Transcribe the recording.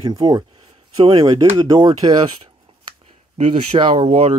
And forth. So anyway, do the door test, do the shower water.